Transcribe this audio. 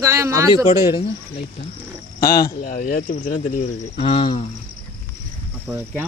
அப்படியே கொடை எடுங்க லைட்டாக. ஆ. இல்லை, அதை ஏற்றி பிடிச்சனா தெளிவு இருக்குது. ஆ, அப்போ.